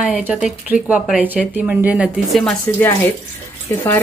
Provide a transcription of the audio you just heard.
याच्यात एक ट्रिक वापरायची आहे, ती म्हणजे नदीचे मासे जे आहेत ते फार